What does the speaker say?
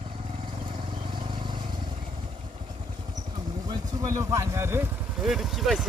Mobile চুবাইলেও পাই না রে, এটা কি পাইছি?